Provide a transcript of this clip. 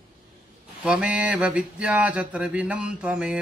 ತ್ವಮೇವ ವಿದ್ಯಾ ಚ ದ್ರವಿಣಂ ತ್ವಮೇವ.